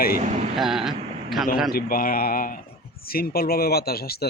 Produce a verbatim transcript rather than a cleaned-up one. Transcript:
হ্যাঁ, ঠান্ডা। মোটামুটি বা সিম্পল ভাবে বাতাস আসতে।